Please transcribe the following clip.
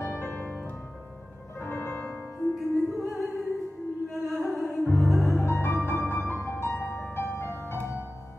Aunque me duela el alma.